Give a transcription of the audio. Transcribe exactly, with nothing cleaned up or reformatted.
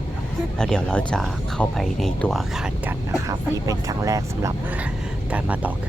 แล้วเดี๋ยวเราจะเข้าไปในตัวอาคารกันนะครับ นี่เป็นครั้งแรกสำหรับ การมาต่อ